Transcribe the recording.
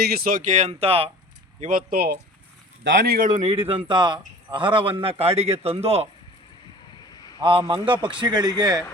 ನೀಗಿಸೋಕೆ ಅಂತ ಇವತ್ತು ದಾನಿಗಳು ನೀಡಿದಂಥ ಆಹಾರವನ್ನು ಕಾಡಿಗೆ ತಂದು ಆ ಮಂಗ ಪಕ್ಷಿಗಳಿಗೆ.